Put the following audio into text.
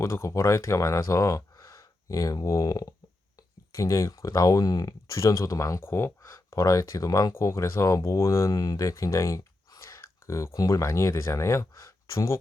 모두 그 버라이어티가 많아서 예, 뭐 굉장히 그 나온 주전소도 많고 버라이어티도 많고 그래서 모으는데 굉장히 그 공부를 많이 해야 되잖아요. 중국.